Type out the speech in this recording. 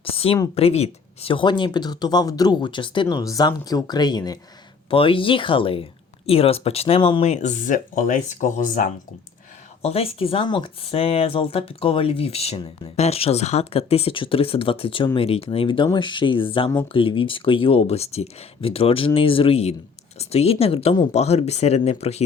Всім привіт! Сьогодні я підготував другу частину замки України. Поїхали! І розпочнемо ми з Олеського замку. Олеський замок — це золота підкова Львівщини. Перша згадка — 1327 рік, найвідоміший замок Львівської області, відроджений з руїн. Стоїть на крутому пагорбі серед непрохідних.